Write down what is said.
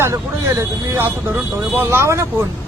झालं, कुठे गेले तुम्ही? असं धरून ठेवले. बॉल लावा ना फोन.